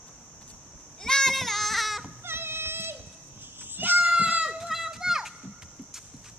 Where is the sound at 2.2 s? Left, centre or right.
Right.